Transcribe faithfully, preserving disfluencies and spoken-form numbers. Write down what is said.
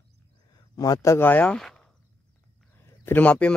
वहाँ तक आया, फिर वहाँ पे।